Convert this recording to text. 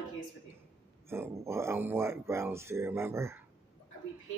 The case with you. On what grounds do you remember? We paid.